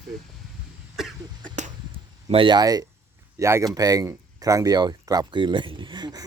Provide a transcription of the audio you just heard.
มาย้ายกำแพงครั้งเดียวกลับคืนเลย